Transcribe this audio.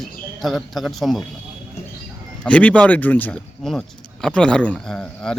থাকাটা সম্ভব না। হেভি পাওয়ারের ড্রোন ছিল মনে হচ্ছে। আপনার ধারণা? হ্যাঁ, আর।